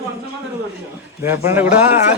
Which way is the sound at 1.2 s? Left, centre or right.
Centre.